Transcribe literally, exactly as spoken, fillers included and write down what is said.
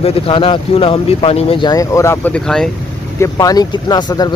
दिखाना, क्यों ना हम भी पानी में जाएं और आपको दिखाएं कि पानी कितना सदर।